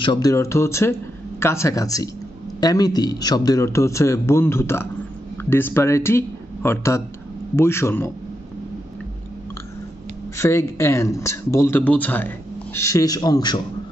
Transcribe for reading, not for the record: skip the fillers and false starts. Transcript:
শব্দের অর্থ হচ্ছে কাছাকাছি। অ্যামিতি শব্দের অর্থ হচ্ছে বন্ধুতা। ডিসপ্যারিটি অর্থাৎ বৈষম্য। ফেগ এন্ড বলতে বোঝায় শেষ অংশ।